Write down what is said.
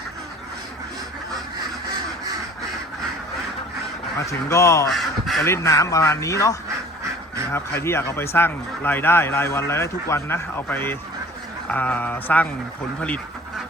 มาถึงก็จะเล่นน้ำประมาณนี้เนาะ นะครับใครที่อยากเอาไปสร้างรายได้รายวันรายได้ทุกวันนะ เอาไป สร้างผลผลิต